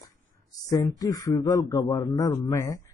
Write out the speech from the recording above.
Centrifugal governor में।